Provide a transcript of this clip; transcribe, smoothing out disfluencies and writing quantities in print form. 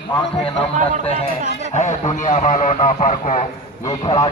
आंखें नम रखते हैं, है दुनिया वालों ना पर को ये खिलाड़ी।